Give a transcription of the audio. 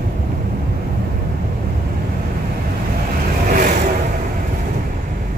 (no speech)